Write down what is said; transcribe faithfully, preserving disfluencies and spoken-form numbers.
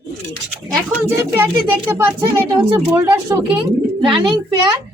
এখন যে পেয়ারটি দেখতে পাচ্ছেন, এটা হচ্ছে boulder shocking running pair.